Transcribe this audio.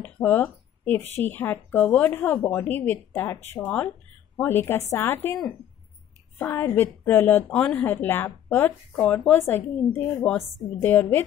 Her if she had covered her body with that shawl. Holika sat in fire with Prahlad on her lap, but God was again there with.